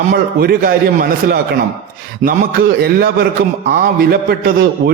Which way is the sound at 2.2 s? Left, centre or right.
Right.